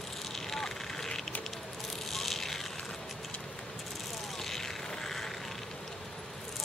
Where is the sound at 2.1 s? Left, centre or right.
Centre.